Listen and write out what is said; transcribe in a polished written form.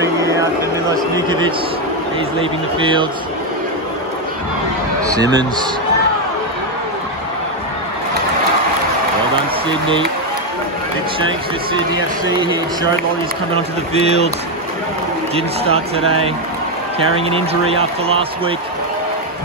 Out for Milos Ninkovic. He's leaving the field. Simmons. Well done, Sydney. Big change for Sydney FC here. Joe Lolly's coming onto the field. Didn't start today. Carrying an injury after last week.